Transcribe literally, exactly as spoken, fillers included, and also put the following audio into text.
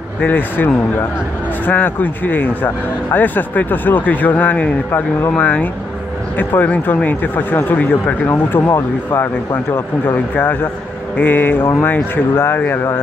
Dell'Esselunga. Strana coincidenza. Adesso aspetto solo che i giornali ne parlino domani e poi eventualmente faccio un altro video, perché non ho avuto modo di farlo in quanto appunto ero in casa e ormai il cellulare aveva